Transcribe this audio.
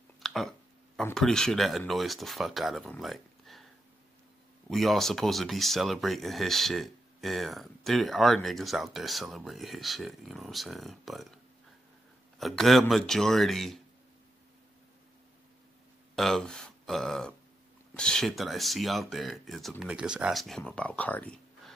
I'm pretty sure that annoys the fuck out of him. Like, we all supposed to be celebrating his shit. Yeah, there are niggas out there celebrating his shit, you know what I'm saying? But a good majority of shit that I see out there is of niggas asking him about Cardi.